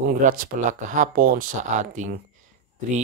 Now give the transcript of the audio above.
Congrats pala kahapon sa ating 3.